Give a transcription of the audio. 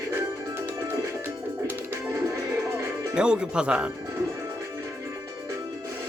네오규파산.